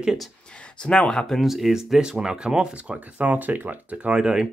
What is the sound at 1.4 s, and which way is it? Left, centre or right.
Speech, centre.